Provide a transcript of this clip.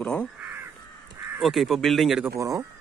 Okay, இப்போ building எடுக்க போகிறோம்.